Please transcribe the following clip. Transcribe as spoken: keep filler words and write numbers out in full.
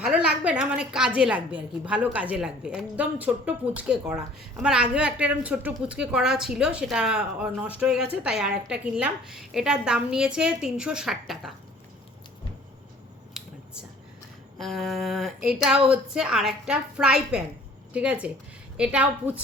ভালো লাগবে না, মানে কাজে লাগবে আর কি, ভালো কাজে লাগবে। একদম ছোট্ট পুচকে কড়া। আমার আগেও একটা এরকম ছোট্ট পুচকে কড়া ছিল, সেটা নষ্ট হয়ে গেছে, তাই আর একটা কিনলাম। এটার দাম নিয়েছে তিনশো ষাট টাকা। আচ্ছা, এটাও হচ্ছে আর একটা ফ্রাই প্যান, ঠিক আছে? এটাও পুচ।